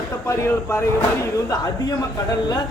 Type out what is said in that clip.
மற்ற பாறைகள் மாதிரி இது வந்து அதிகமாக கடல்ல.